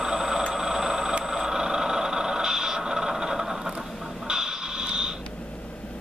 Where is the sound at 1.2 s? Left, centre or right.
Centre.